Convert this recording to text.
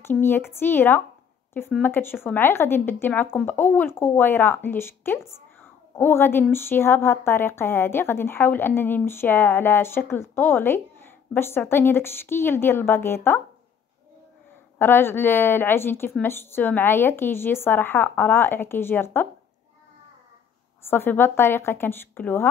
كمية كثيرة كيف ما كتشوفوا معايا. غادي نبدي معكم بأول كويره اللي شكلت وغادي نمشيها بهذه الطريقة هذه. غادي نحاول انني نمشيها على شكل طولي باش تعطيني داك الشكل ديال الباكيطه. العجين كيف ما شفتوا معايا كيجي صراحة رائع، كيجي رطب. صافي بهذه الطريقة كنشكلوها.